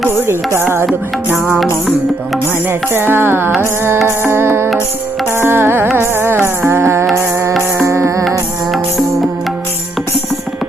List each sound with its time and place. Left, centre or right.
2.6 s music: right
7.9 s music: right